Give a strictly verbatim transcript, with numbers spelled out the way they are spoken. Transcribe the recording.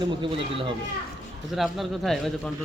মুখে বলে দিলে হবে। হুজুর আপনার কোথায়? ওই যে কন্ট্রোল।